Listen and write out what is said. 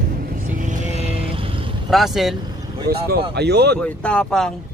Si Russell. Rosco. Ayun. Boy Tapang.